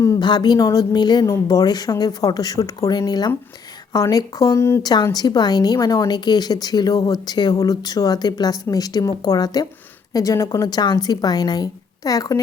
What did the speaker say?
ভাবি ননদ মিলে বরের সঙ্গে ফটোশ্যুট করে নিলাম। অনেকক্ষণ চান্সই পাইনি, মানে অনেকে এসেছিল হচ্ছে হলুদ ছোঁয়াতে প্লাস মিষ্টিমুখ করাতে, এর জন্য কোনো চান্সই পাই নাই। তো এখন।